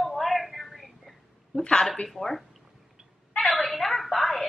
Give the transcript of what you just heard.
Watermelon. We've had it before. I know, but you never buy it.